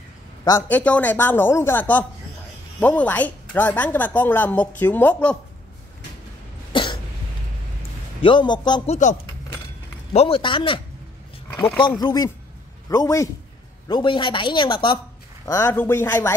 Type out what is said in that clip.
Rồi Echo này bao nổ luôn cho bà con. 47. Rồi bán cho bà con là 1,1 triệu luôn. Vô một con cuối cùng 48 nè. Một con Rubin, Ruby 27 nha bà con. À, Ruby 27.